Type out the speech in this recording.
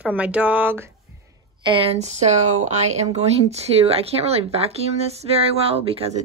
from my dog. And so I am going to, I can't really vacuum this very well because